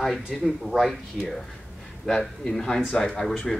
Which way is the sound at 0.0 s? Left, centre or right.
Centre.